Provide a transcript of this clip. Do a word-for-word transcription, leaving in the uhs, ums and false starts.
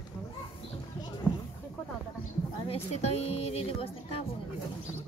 हामी यस्तै तैरिँदै बस्ने कहाँ पुग्ने?